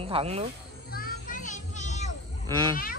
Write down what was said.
Thận nước. Ừ.